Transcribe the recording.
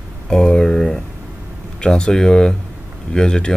Or transfer your USDT.